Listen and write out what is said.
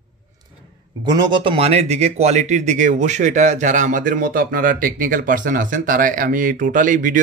গুণগত মানের দিকে, কোয়ালিটির দিকে অবশ্যই এটা যারা আমাদের মতো আপনারা টেকনিক্যাল পার্সন আছেন তারা, আমি এই টোটালি ভিডিও।